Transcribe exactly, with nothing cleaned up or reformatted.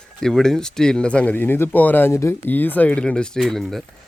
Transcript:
ഇവിടെയും സ്റ്റീലിന്റെ സംഗതി. ഇനി ഇത് പോരാഞ്ഞിട്ട് ഈ സൈഡിലുണ്ട് സ്റ്റീലിന്റെ.